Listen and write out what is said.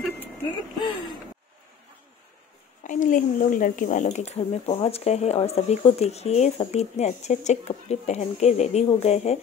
Finally हम लोग लड़की वालों के घर में पहुंच गए हैं और सभी को देखिए, सभी इतने अच्छे अच्छे कपड़े पहन के रेडी हो गए हैं।